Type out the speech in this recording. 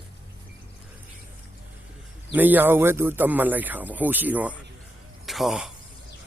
နေရာဝဲသူတတ်မှတ်လိုက်တာပေါ့။ဟိုရှိတော့ထား။